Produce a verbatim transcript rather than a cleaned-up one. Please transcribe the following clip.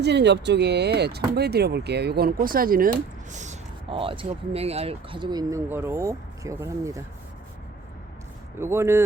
사진은 옆쪽에 첨부해 드려 볼게요. 요거는 꽃사진은 어, 제가 분명히 알, 가지고 있는 거로 기억을 합니다. 요거는.